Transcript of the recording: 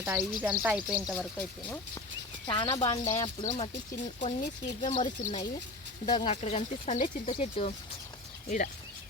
ఇదంతా అయిపోయేంత వరకు అయితేను చాలా బాగున్నాయి. అప్పుడు మాకు కొన్ని స్వీట్ మెమొరీస్ ఉన్నాయి. అక్కడ కనిపిస్తుంది చింత చెట్టు ఈడ.